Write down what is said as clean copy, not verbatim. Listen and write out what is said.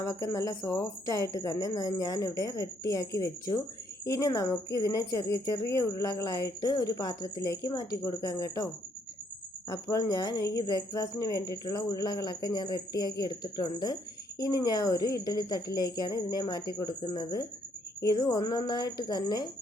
മാവൊക്കെ നല്ല സോഫ്റ്റായിട്ട് തന്നെ ഞാനിവിടെ റെഡിയാക്കി വെച്ചു. ഇനി നമുക്ക് ഇതിനെ ചെറിയ ചെറിയ ഉരുളകളായിട്ട് ഒരു പാത്രത്തിലേക്ക് മാറ്റി കൊടുക്കാം കേട്ടോ. അപ്പോൾ ഞാൻ ഈ ബ്രേക്ക്ഫാസ്റ്റിന് വേണ്ടിയിട്ടുള്ള ഉരുളകളൊക്കെ ഞാൻ റെഡിയാക്കി എടുത്തിട്ടുണ്ട്. ഇനി ഞാൻ ഒരു ഇഡ്ഡലി തട്ടിലേക്കാണ് ഇതിനെ മാറ്റി കൊടുക്കുന്നത്. ഇത് ഒന്നൊന്നായിട്ട് തന്നെ.